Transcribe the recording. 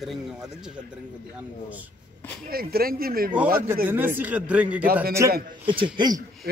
Drink, wat het jy gedrink met die ander? Ek drink nie meer, bro. Wat moet Oh, ek het ek drink? Hennessy gedrink. Ek het dat Daar ben ek check. Ek sê, hey.